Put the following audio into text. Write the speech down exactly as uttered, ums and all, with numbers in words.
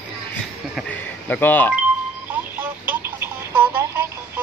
แล้วก็